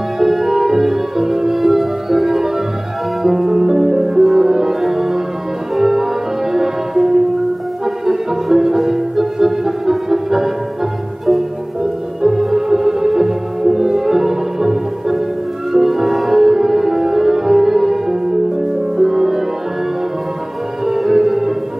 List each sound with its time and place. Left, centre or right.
0.2 s music: centre
12.2 s music: centre
20.8 s music: centre